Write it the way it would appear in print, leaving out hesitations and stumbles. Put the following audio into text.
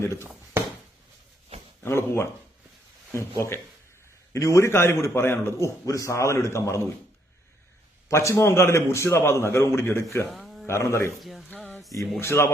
എടുത്തു. ഞങ്ങൾ പോവാണ്. ഓക്കെ. ഇനി ഒരു കാര്യം കൂടി പറയാനുള്ളത്, ഒരു സാധനം എടുക്കാൻ മറന്നുപോയി. പശ്ചിമ ബംഗാളിലെ മുർഷിദാബാദ് നഗരവും കൂടി എടുക്കുക. കാരണം എന്താ അറിയോ? ഈ മുർഷിദാബാദ്